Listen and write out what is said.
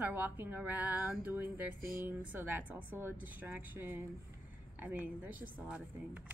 Are walking around doing their thing, so that's also a distraction. I mean, there's just a lot of things.